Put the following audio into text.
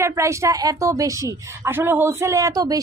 প্রাইসটা এত বেশি, আসলে হোলসেলে এত বেশি।